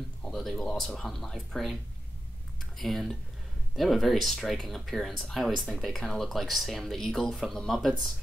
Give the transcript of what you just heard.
although they will also hunt live prey. And they have a very striking appearance. I always think they kind of look like Sam the Eagle from the Muppets.